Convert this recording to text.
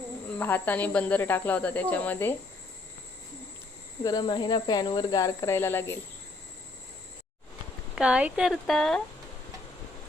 भात आणि बंदर टाकला होता त्याच्यामध्ये. गरम आहे ना, फॅनवर गार करायला लागेल. काय करता?